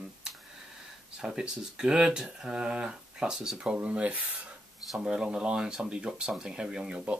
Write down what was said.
So hope it's as good. Plus there's a problem if somewhere along the line somebody drops something heavy on your box.